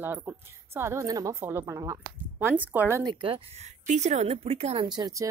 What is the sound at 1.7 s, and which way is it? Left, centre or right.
Speech, right.